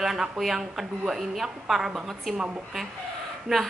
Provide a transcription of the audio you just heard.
Aku yang kedua ini aku parah banget sih maboknya. Nah,